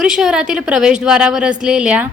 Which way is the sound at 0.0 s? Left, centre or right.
Centre.